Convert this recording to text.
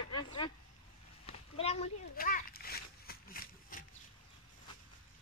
ไปล้างมือที่อื่นก็ได้